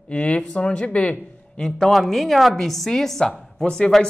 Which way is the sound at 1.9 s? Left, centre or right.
Centre.